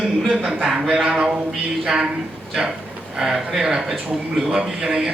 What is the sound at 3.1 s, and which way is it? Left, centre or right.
Speech, centre.